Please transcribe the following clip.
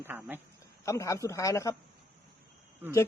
ถามไหม คำถามสุดท้ายนะครับ จะ